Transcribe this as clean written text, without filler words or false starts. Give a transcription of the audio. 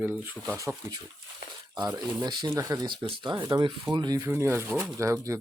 সুতা সব কিছু। আর এই মেশিন রাখার যে স্পেসটা, এটা আমি ফুল রিভিউ নিয়ে আসবো। যাই হোক, যেহেতু।